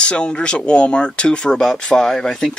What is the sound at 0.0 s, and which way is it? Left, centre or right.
Speech, centre.